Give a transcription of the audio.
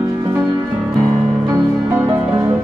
(no speech)